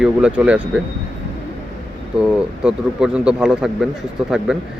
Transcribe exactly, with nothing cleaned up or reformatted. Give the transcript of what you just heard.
ভিডিওগুলো চলে আসবে। তো ততটুকু পর্যন্ত ভালো থাকবেন, সুস্থ থাকবেন।